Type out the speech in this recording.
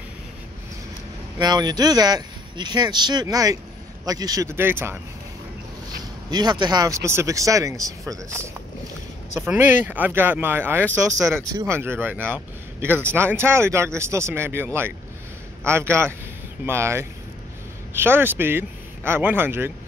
Now when you do that, you can't shoot night like you shoot the daytime. You have to have specific settings for this. So for me, I've got my ISO set at 200 right now because it's not entirely dark, there's still some ambient light. I've got my shutter speed at 100.